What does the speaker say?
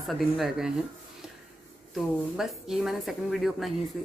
सा दिन रह गए हैं। तो बस ये मैंने सेकंड वीडियो अपना यहीं से।